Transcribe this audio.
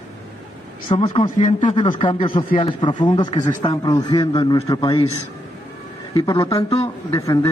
Somos conscientes de los cambios sociales profundos que se están produciendo en nuestro país y, por lo tanto, defendemos.